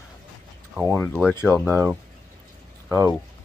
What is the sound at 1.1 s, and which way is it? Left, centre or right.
Speech, centre.